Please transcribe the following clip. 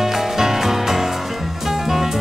(no speech)